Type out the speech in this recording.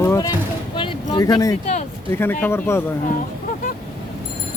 ও আচ্ছা। এখানে খাবার পাওয়া যায়, হ্যাঁ।